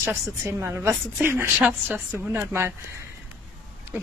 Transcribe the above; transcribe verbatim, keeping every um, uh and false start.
Schaffst du zehnmal. Und was du zehnmal schaffst, schaffst du hundertmal.